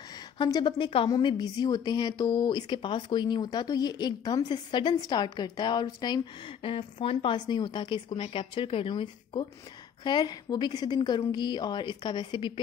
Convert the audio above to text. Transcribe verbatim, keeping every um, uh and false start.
हम जब अपने कामों में बिज़ी होते हैं तो इसके पास कोई नहीं होता, तो ये एकदम से सडन स्टार्ट करता है और उस टाइम फ़ोन पास नहीं होता कि इसको मैं कैप्चर कर लूँ इसको। खैर वो भी किसी दिन करूँगी। और इसका वैसे भी।